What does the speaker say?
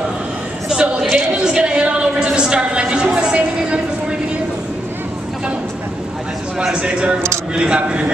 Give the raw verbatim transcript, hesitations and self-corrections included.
So Daniel is gonna head on over to the start line. Did you want to say anything, honey, before we begin? Come on. I just want to say to everyone, I'm really happy to be